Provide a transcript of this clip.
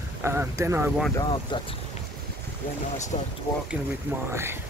And then I found out that when I started walking with my